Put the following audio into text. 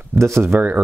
This is very